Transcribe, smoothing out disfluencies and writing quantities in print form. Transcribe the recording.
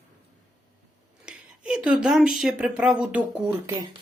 І додам ще приправу до курки.